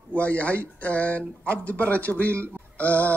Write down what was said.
Waayahay, Cabdi Barre Jibriil.